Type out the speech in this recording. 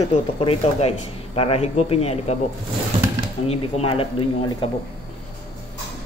Tutok ko rito guys, para higupin niya yung alikabok. Ang hindi kumalat dun yung alikabok.